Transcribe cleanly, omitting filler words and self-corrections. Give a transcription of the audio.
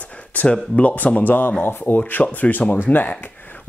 to lop someone's arm off or chop through someone's neck.